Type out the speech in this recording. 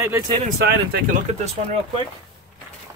Let's head inside and take a look at this one real quick.